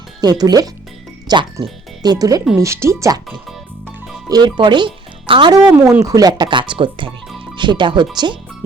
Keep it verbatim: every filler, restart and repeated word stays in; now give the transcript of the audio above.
তেঁতুলের চাটনি, তেঁতুলের মিষ্টি চাটনি। এরপরে আরও মন খুলে একটা কাজ করতে হবে, সেটা হচ্ছে।